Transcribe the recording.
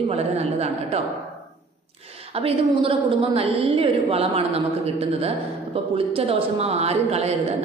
വളരെ നല്ലതാണ് കേട്ടോ. അപ്പോൾ ഇത് മൂന്നുകൂടെ കൂടുമ്പോൾ നല്ലൊരു വളമാണ് നമുക്ക് കിട്ടുന്നത്. അപ്പോൾ പുളിച്ച ദോശമാവ് ആരും കളയരുത്.